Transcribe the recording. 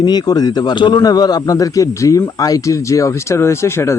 তিনি করে দিতে পারবেন। চলুন এবার আপনাদেরকে ড্রিম আইটির যে অফিসটা রয়েছে সেটা।